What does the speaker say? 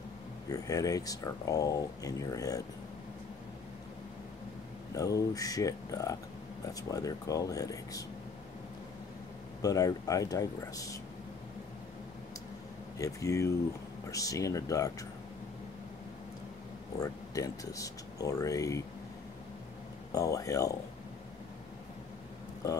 Your headaches are all in your head. No shit, Doc. That's why they're called headaches. But I digress. If you are seeing a doctor or a dentist or a, oh hell,